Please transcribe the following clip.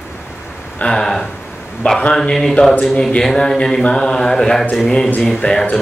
बाखं न्यनेत चाहिँ नि गय् यानाः न्यनेमाः धकाः चाहिँ नि जिं धयाच्वना।